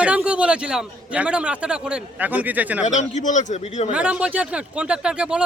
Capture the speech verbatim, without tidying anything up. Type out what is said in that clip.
ম্যাডামকেও বলেছিলাম যে ম্যাডাম, রাস্তাটা করেন। এখন কি চাইছেন আপনারা? ম্যাডাম কি বলেছে বিডিও? ম্যাডাম বলছে কন্ট্রাক্টরকে বলো।